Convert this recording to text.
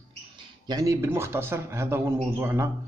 يعني بالمختصر هذا هو موضوعنا.